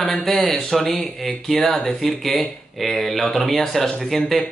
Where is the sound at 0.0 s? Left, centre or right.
Centre.